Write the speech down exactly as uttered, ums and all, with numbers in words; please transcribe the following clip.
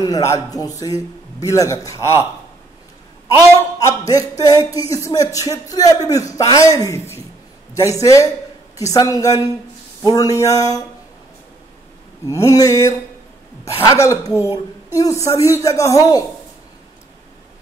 राज्यों से विलग था। और अब देखते हैं कि इसमें क्षेत्रीय विविधताएं भी थी, जैसे किशनगंज, पूर्णिया, मुंगेर, भागलपुर, इन सभी जगहों।